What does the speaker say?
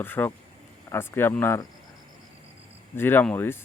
দর্শক, আজকে আপনার জিরা মরিচ।